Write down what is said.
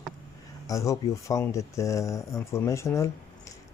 I hope you found it informational.